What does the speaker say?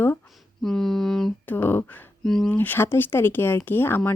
তো 27 তারিখে আর কি আমার।